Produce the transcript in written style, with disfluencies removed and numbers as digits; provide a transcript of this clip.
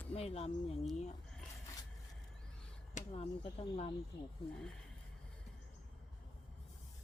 ไม่ลำอย่างนี้อะ ถ้าลำก็ต้องลำถูกหวย